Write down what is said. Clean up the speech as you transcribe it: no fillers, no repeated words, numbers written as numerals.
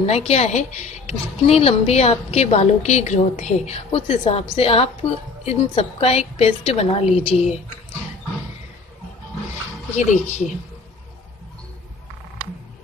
करना क्या है, जितनी लंबी आपके बालों की ग्रोथ है उस हिसाब से आप इन सबका एक पेस्ट बना लीजिए। ये देखिए।